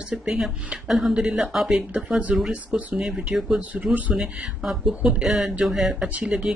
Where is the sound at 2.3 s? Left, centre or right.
Centre.